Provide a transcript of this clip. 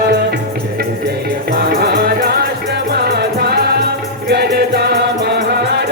जय जय महाराष्ट्र माझा, गर्जा.